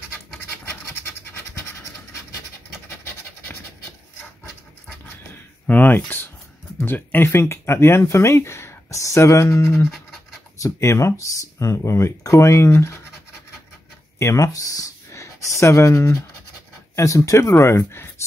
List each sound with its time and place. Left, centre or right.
5.0 s a sound: left
6.8 s speech: left
14.1 s speech: left